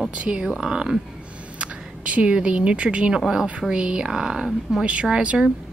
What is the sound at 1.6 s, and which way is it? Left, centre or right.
A woman's voice, right.